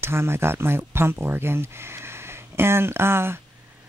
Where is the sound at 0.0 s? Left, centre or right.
Right.